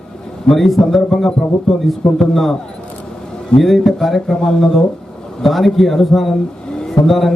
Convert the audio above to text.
మరి ఈ సందర్భంగా ప్రభుత్వం తీసుకుంటున్న ఏదైతే కార్యక్రమాలు ఉన్నదో దానికి అనుసంధానంగా.